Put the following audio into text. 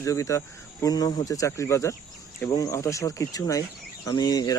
প্রতিযোগিতাপূর্ণ হচ্ছে চাকরির বাজার এবং হতাশ হওয়ার কিচ্ছু নাই। আমি এর